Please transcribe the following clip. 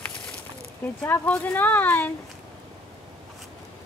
Good job holding on.